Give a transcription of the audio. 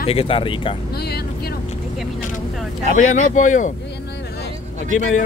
Es que está rica. No, yo ya no quiero. Es que a mí no me gusta la horchata. Ah, pues ya no, pollo. Yo ya no, de verdad. Aquí me dieron.